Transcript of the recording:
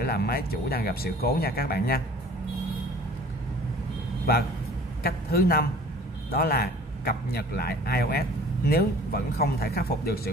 Là máy chủ đang gặp sự cố nha các bạn nha. Và cách thứ năm đó là cập nhật lại iOS. Nếu vẫn không thể khắc phục được sự.